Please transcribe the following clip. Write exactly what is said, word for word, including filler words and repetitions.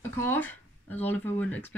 A card, as Oliver would explain.